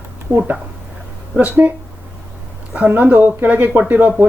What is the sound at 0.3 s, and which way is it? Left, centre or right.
Speech, right.